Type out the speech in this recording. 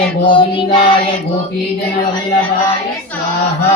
గోవిందాయ గోపీజనవల్లభాయ స్వాహ.